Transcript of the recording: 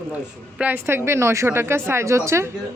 Price থাকবে 900 টাকা। Size হচ্ছে